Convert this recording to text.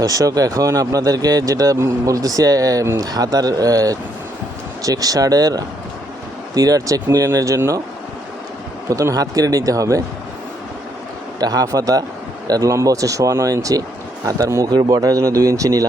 দর্শক, এখন আপনাদেরকে যেটা বলতেছি, হাতার চেক শার্টের তীরার চেক মিলানোর জন্য প্রথমে হাত কেটে নিতে হবে। এটা হাফ হাতা, এটার লম্বা হচ্ছে 9.25 ইঞ্চি, হাতার মুখের বর্ডারের জন্য 2 ইঞ্চি নিলাম।